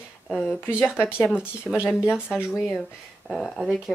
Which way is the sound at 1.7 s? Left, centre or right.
Centre.